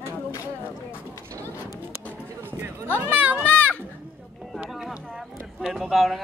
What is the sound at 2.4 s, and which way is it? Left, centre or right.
Speech, right.